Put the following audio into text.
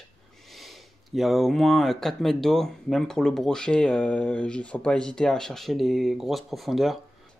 Il y a au moins 4 mètres d'eau, même pour le brochet, il ne faut pas hésiter à chercher les grosses profondeurs.